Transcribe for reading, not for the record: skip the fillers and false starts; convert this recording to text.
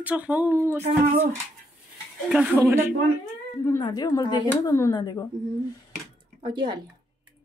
कहाँ नुन हाल्यो? मैले देखेन त नुन हालेको। अघि हाल्यो।